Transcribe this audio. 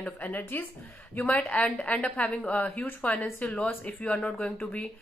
Of energies. You might end up having a huge financial loss if you are not going to be